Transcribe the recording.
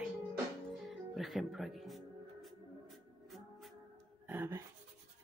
Por ejemplo, aquí. A ver.